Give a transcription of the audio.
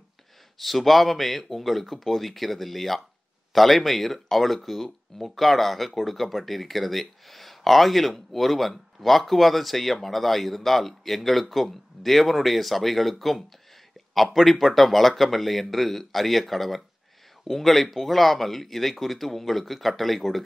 சுபாவமே உங்களுக்கு போதிக்கிறதில்லையா? தலைமயிர் அவளுக்கு முக்காடாக கொடுக்கப்பட்டிருக்கிறதே. ஆகிலும் ஒருவன் வாக்குவாதம் செய்ய மனதாயிருந்தால் எங்களுக்கும் தேவனுடைய சபைகளுக்கும் அப்படிப்பட்ட வழக்கமில்லை என்று அறிய கடவன். உங்களை புகழாமல் இதை குறித்து உங்களுக்கு கட்டளை கொடுக்க.